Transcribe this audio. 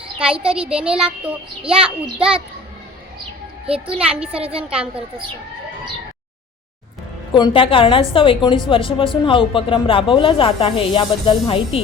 काहीतरी देणे लागतो. या उदात्त हेतूने आम्ही सर्वजण काम करत असतो. कोणत्या कारणास्तव 19 वर्षापासून हा उपक्रम राबवला जात आहे याबद्दल माहिती.